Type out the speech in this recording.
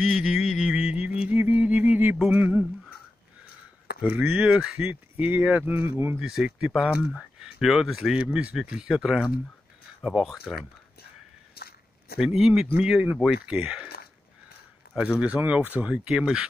Widi, widi, widi, widi, widi, widi, bum. Riech ich die Erden und ich seh die Baam. Ja, das Leben ist wirklich ein Traum, ein Wachtraum. Wenn ich mit mir in den Wald geh, also wir sagen ja oft so, ich geh mal